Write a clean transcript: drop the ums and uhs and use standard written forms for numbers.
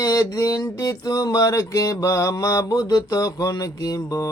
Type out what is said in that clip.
দিনটি তোমার কে বা মাবুদ তখন কি।